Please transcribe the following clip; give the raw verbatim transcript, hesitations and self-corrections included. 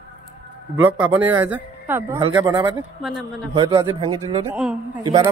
Blog পাব নি ৰাইজে? পাব। ভালকে বনাবা নে? বনাম, বনাম। ভয়টো আজি ভাঙি দিলো নে? উম, কিবা এটা।